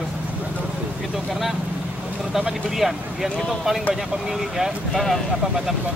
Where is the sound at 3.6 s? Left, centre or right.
Centre.